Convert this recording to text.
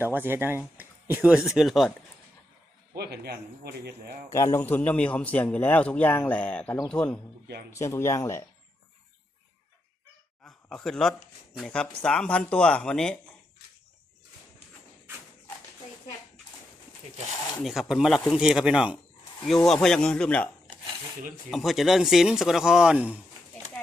ดอกว่าสิเฮ็ดได้อยู่ซื้อรถ โอ้ยขันยันบ่ได้เฮ็ดแล้ว การลงทุนย่อมมีความเสี่ยงอยู่แล้วทุกอย่างแหละ การลงทุน ทุกอย่าง เสี่ยงทุกอย่างแหละเอาขึ้นรถนี่ครับ3,000ตัววันนี้ ใส่แคป ใช่ครับ นี่ครับเพิ่นมารับถึงทีครับพี่น้อง อยู่อำเภอยังลืมแล้ว นี่คือเรื่อง อำเภอเจริญศิลป์สกลนคร ใกล้